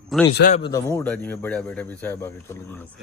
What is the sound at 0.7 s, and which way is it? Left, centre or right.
A man's voice, centre.